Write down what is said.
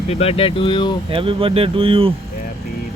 Happy birthday to you. Happy birthday to you. Happy.